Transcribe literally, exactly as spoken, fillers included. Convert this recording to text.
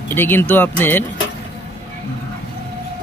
এটা কিন্তু আপনার।